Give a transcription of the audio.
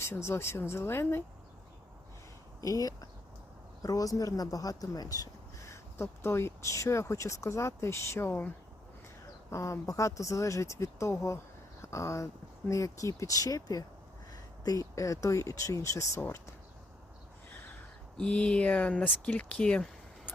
Зовсім зелений і розмір набагато менший. Тобто, що я хочу сказати, що багато залежить від того, на якій підщепі той чи інший сорт. І наскільки